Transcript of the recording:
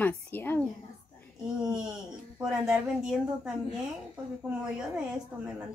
Demasiado. Y por andar vendiendo también, porque como yo de esto me mantengo.